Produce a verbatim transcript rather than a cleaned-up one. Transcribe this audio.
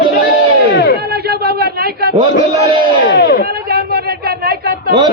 అశోక్ బాబు గారి నాయకత్వం. వర్ధిల్లాలి. జగన్మోహన్ రెడ్డి గారి నాయకత్వం.